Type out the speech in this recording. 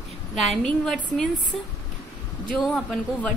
Rhyming words means जो अपन को word.